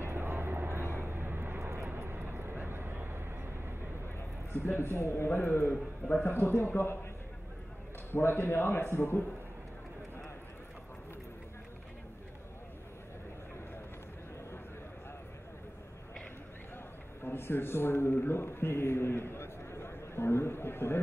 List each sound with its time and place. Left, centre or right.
0.0 s vehicle: right
1.6 s vehicle: right
2.0 s vehicle: right
4.6 s a man's voice: left
8.1 s a man's voice: left
16.7 s a man's voice: left